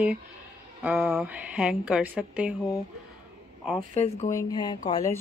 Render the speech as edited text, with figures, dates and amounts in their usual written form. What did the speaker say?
Hang कर सकते हो। ऑफिस गोइंग है, कॉलेज।